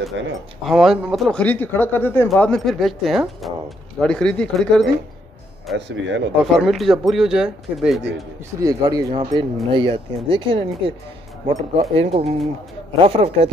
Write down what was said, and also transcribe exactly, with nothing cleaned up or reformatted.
है ना। हाँ, मतलब ख़रीद के खड़ा कर देते हैं, बाद में फिर बेचते हैं। हाँ। गाड़ी खरीदी, खड़ी कर दी, ऐसे भी है ना। और फॉर्मेलिटी जब पूरी हो जाए फिर बेच दी। इसलिए गाड़ियाँ यहाँ पे नहीं आती हैं। देखें इनके मोटर का, इनको रफ रफ कहते।